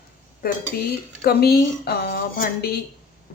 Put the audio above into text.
तर ती कमी भांडी.